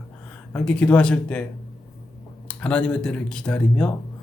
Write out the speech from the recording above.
함께 기도하실 때 하나님의 때를 기다리며